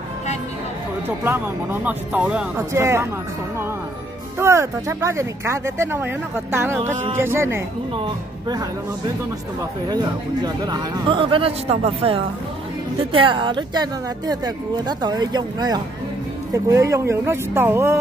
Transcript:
Cho plá mà nó chỉ tàu đó, cho plá mà sống nó. Tôi thầu chấp lá thì mình khá thế tên nó mà nó có ta nó có chuyện chia sẻ này. Nó bé hải là nó bé nó chỉ tàu buffet hay giờ cũng giờ đó là hay. Ừ, bé nó chỉ tàu buffet à. Thế thì lúc chơi nó là thế thì của đã tàu dùng nó rồi. Thì của dùng nó chỉ tàu.